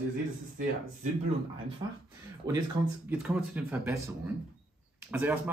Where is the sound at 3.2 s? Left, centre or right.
Centre.